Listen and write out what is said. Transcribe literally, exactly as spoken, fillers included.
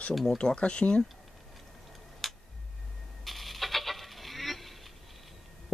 Eu monto uma caixinha.